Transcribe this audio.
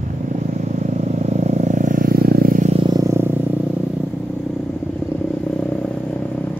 (no speech)